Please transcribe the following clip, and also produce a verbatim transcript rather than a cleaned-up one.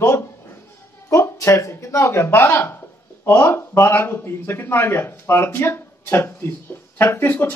दो को छह से कितना हो गया बारह, और बारह को तीन से कितना आ गया बारह तिया छत्तीस, छत्तीस को।